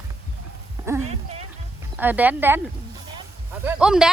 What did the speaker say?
เออ แดน แดน อุ้มแด